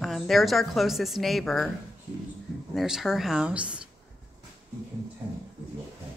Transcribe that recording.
There's our closest neighbor. There's her house. Be content with your.